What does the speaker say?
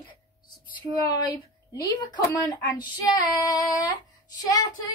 Subscribe, leave a comment and share. Share to